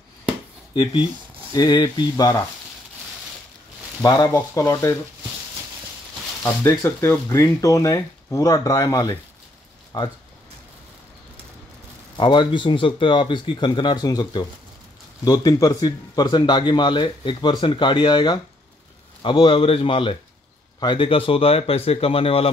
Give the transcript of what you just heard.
AP AAP 12 12 box का lot है। आप देख सकते हो ग्रीन टोन है, पूरा ड्राई माल है। आज आवाज़ भी सुन सकते हो आप, इसकी खनखनाहट सुन सकते हो। 2-3% डागी माल है, 1% काड़ी आएगा। अब वो एवरेज माल है, फायदे का सौदा है, पैसे कमाने वाला।